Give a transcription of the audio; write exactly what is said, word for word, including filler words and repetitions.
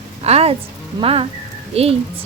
আজ মা এই।